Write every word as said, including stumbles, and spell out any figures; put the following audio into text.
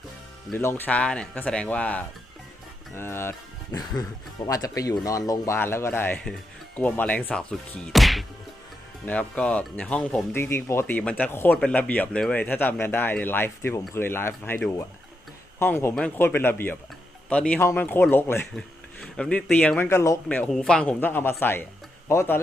หรือลงช้าเนี่ย ก็แสดงว่า เอ่อ ผมอาจจะไปอยู่นอนโรงพยาบาลแล้วก็ได้ กลัวแมลงสาบสุดขีด นะครับก็ในห้องผมจริงๆ ปกติมันจะโคตรเป็นระเบียบเลยเว้ย ถ้าจำกันได้ในไลฟ์ที่ผมเคยไลฟ์ให้ดูอะ ห้องผมแม่งโคตรเป็นระเบียบอะตอนนี้ห้องแม่งโคตรรกเลย แบบนี้เตียงแม่งก็รกเนี่ย หูฟังผมต้องเอามาใส่อะเพราะว่าตอน